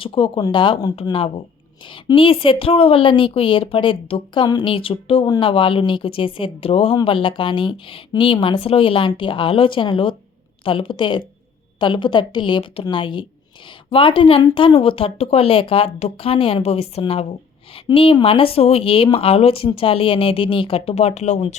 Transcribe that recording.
ఉంచుకోకుండా ఉంటున్నావు. నీ శత్రువుల వల్ల నీకు ఏర్పడే దుఃఖం, నీ చుట్టూ ఉన్న వాళ్ళు నీకు చేసే ద్రోహం వల్ల కానీ నీ మనసులో ఇలాంటి ఆలోచనలు తలుపు తట్టి లేపుతున్నాయి. వాటినంతా నువ్వు తట్టుకోలేక దుఃఖాన్ని అనుభవిస్తున్నావు. నీ మనసు ఏం ఆలోచించాలి అనేది నీ కట్టుబాటులో ఉంచు.